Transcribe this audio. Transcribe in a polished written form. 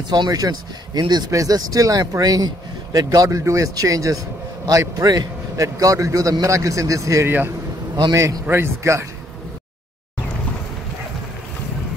Transformations in these places. Still I am praying that God will do His changes. I pray that God will do the miracles in this area. Amen. Praise God.